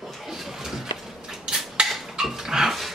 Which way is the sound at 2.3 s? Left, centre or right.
Centre.